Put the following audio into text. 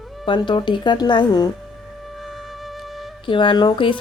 पण तो टिकत नाही. किंवा नोकरी.